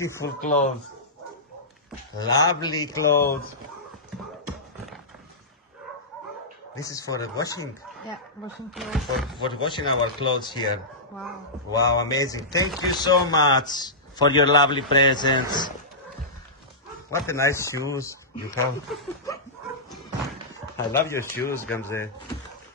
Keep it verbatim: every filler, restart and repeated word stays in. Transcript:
Beautiful clothes. Lovely clothes. This is for the washing. Yeah, washing clothes. For, for washing our clothes here. Wow. Wow, amazing. Thank you so much for your lovely presents. What a nice shoes you have. I love your shoes, Gamze.